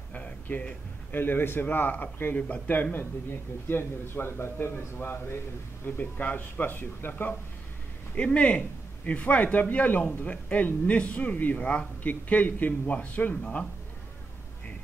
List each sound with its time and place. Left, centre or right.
0.1 s a man's voice: left
2.3 s a man's voice: left
8.1 s speech: centre